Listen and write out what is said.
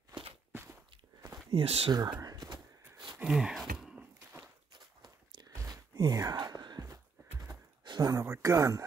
Yes, sir. Yeah. Yeah. Son of a gun.